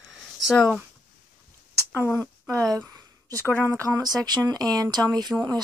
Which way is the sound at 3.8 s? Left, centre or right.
Right.